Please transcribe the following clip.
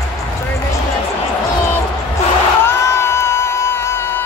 Very dangerous. Oh!